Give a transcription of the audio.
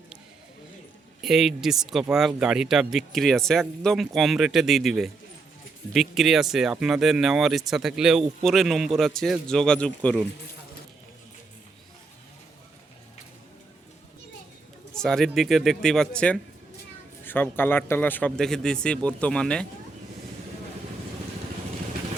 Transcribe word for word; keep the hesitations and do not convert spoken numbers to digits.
এই ডিসকভার গাড়িটা বিক্রি আছে, একদম কম রেটে দিয়ে দিবে, বিক্রি আছে। আপনাদের নেওয়ার ইচ্ছা থাকলে উপরে নম্বর আছে, যোগাযোগ করুন। চারিদিকে দেখতেই পাচ্ছেন সব কালার টালার সব দেখে দিয়েছি বর্তমানে।